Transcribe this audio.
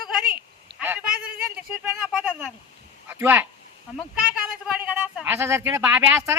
घरी आणि मी बाजारात गेले, शिरप्यानं पदार्थ झाला. तू आहे. मग काय कामाचं बॉडीगार्ड असा? असं जर तिने बाब्या असता.